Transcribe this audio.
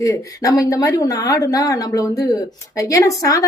நம்ம இந்த மாதிரி ஒண்ணு ஆடுனா நம்மள வந்து, ஏன்னா சாதாரண.